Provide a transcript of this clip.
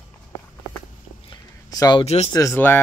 So just this last